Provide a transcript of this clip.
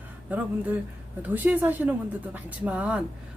여러분들 도시에 사시는 분들도 많지만